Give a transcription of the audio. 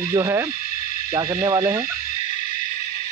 जो है क्या करने वाले हैं।